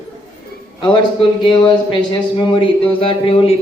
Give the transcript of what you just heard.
Our school gave us precious memory. Those are truly.